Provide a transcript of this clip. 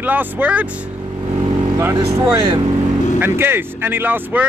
Last words? Gonna destroy him. And Kees, any last words?